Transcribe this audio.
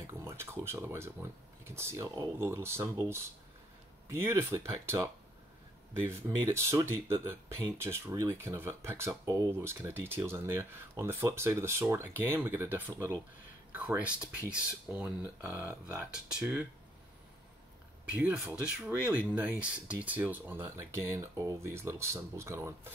Go much closer, otherwise it won't. You can see all the little symbols beautifully picked up. They've made it so deep that the paint just really kind of picks up all those kind of details in there. On the flip side of the sword, again, we get a different little crest piece on that too. Beautiful, just really nice details on that. And again, all these little symbols going on.